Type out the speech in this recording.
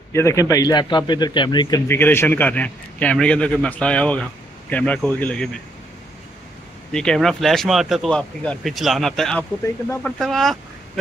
ये देखें भाई लैपटॉप पे इधर कैमरे की कॉन्फ़िगरेशन कर रहे हैं, कैमरे के अंदर कोई मसला आया होगा, कैमरा खोल के लगे हुए। ये कैमरा फ्लैश मारता है तो आपके घर पे चलान आता है, आपको पे करना पड़ता है।